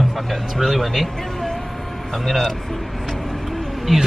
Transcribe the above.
Fuck it, it's really windy. I'm gonna use